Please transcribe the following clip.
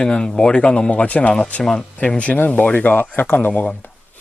머리가 넘어가진 않았지만 MG는 머리가 약간 넘어갑니다.